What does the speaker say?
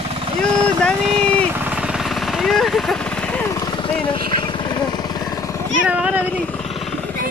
Ayun, dami! Ayun! Ayun, oh. Hindi na, baka na, bilis.